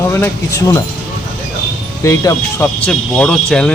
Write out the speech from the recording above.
হবে না, কিছু না। তো এইটা সবচেয়ে বড় চ্যালেঞ্জ।